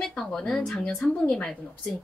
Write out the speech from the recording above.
했던 거는 작년 3분기 말고는 없으니까.